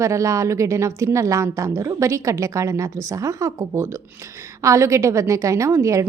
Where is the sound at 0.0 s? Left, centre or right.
Right.